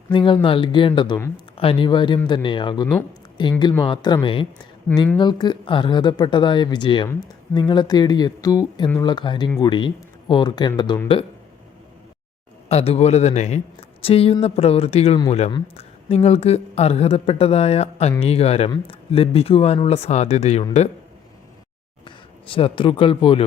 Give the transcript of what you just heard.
നിങ്ങൾ നൽകേണ്ടതും അനിവാര്യം തന്നെയാകുന്നു. എങ്കിൽ മാത്രമേ നിങ്ങൾക്ക് അർഹതപ്പെട്ടതായ വിജയം നിങ്ങളെ തേടി എത്തൂ എന്നുള്ള കാര്യം കൂടി ഓർക്കേണ്ടതുണ്ട്. അതുപോലെ തന്നെ ചെയ്യുന്ന പ്രവൃത്തികൾ മൂലം നിങ്ങൾക്ക് അർഹതപ്പെട്ടതായ അംഗീകാരം ലഭിക്കുവാനുള്ള സാധ്യതയുണ്ട്. ശത്രുക്കൾ പോലും.